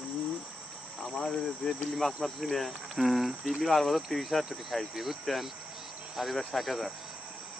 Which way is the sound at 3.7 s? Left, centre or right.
Centre.